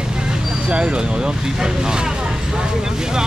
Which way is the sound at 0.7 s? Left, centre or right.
Right.